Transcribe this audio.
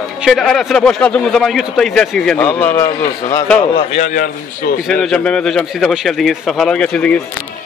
Şöyle ara sıra boş kaldığımız zaman YouTube'da izlersiniz kendinizi. Allah razı olsun. Hadi Sağ ol. Allah yar yardımcısı olsun. Hüseyin Hocam, Mehmet Hocam siz de hoş geldiniz. Sefalar getirdiniz.